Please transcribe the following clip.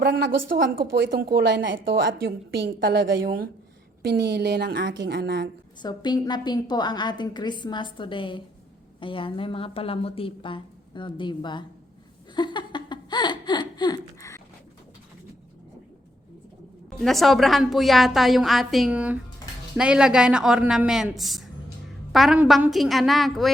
Sobrang nagustuhan ko po itong kulay na ito at yung pink talaga yung pinili ng aking anak. So, pink na pink po ang ating Christmas today. Ayan, may mga palamuti pa. Ano, diba? Nasobrahan po yata yung ating nailagay na ornaments. Parang bangking, anak. Wait.